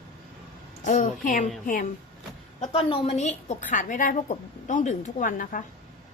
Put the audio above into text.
เออแฮมแฮม แล้วก็นมอันนี้กบขาดไม่ได้เพราะกบต้องดื่มทุกวันนะคะ